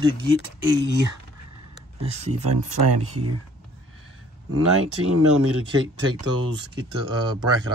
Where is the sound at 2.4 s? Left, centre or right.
Right.